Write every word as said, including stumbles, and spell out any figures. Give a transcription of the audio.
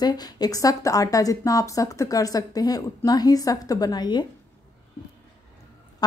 एक सख्त आटा, जितना आप सख्त कर सकते हैं उतना ही सख्त बनाइए।